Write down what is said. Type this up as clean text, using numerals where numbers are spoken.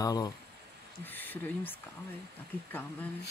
Už všude vidím skály, nějaký kámen.